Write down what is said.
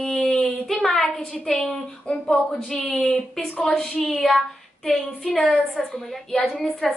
Tem marketing, tem um pouco de psicologia, tem finanças e administração.